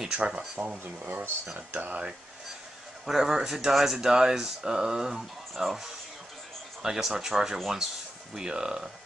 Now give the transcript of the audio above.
Need to charge my phone or else it's gonna die. Whatever, if it dies, it dies. Oh, I guess I'll charge it once we